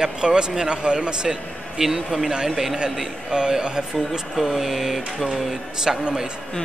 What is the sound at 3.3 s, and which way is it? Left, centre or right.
Speech, right.